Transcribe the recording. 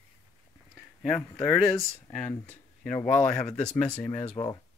Yeah, there it is. And, you know, while I have it this messy, I may as well